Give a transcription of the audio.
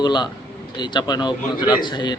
এই চাঁপাইনবাবগঞ্জ, রাজশাহীর।